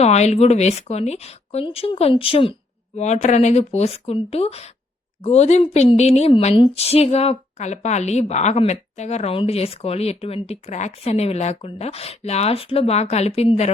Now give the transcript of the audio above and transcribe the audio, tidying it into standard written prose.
Oil కూడా వేసుకొని కొంచెం కొంచెం వాటర్ అనేది పోసుకుంటూ గోధుమ పిండిని మంచిగా కలపాలి. బాగా మెత్తగా రౌండ్ చేసుకోవాలి, ఎటువంటి క్రాక్స్ అనేవి లేకుండా. లాస్ట్లో బాగా కలిపిన తర్వాత.